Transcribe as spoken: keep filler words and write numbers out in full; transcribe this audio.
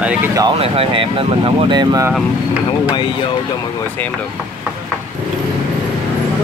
Tại cái chỗ này hơi hẹp nên mình không có đem, mình không có quay vô cho mọi người xem được.